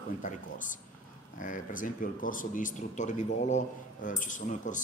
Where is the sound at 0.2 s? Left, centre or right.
Left.